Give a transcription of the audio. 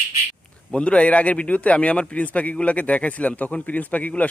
বন্ধুরা, এর আগের ভিডিওতে আমি আমার প্রিন্স পাখিগুলোকে দেখাইছিলাম, তখন প্রিন্স পাখিগুলো